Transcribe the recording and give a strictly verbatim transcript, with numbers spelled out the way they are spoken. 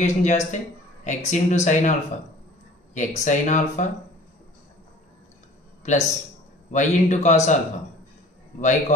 చేస్తే x into sine alpha x sine alpha plus y into cos alpha y.